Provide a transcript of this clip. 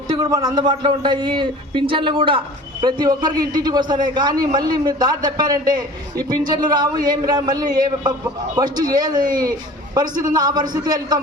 కూడా మన అందుబాటులో ఉంటాయి. పింఛన్లు కూడా ప్రతి ఒక్కరికి ఇంటింటికి వస్తున్నాయి. కానీ మళ్ళీ మీరు దారి తప్పారంటే ఈ పింఛన్లు రావు, ఏమి రావు. మళ్ళీ ఏ ఫస్ట్ ఏ పరిస్థితి ఉందో ఆ పరిస్థితి వెళ్తాం.